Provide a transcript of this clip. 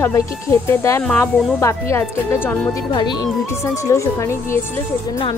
সবাইকে খেতে দেয়। মা, বনু, বাপি আজকে একটা জন্মদিন বাড়ির ইনভিটেশন ছিল, সেখানে গিয়েছিল, সেজন্য আমি।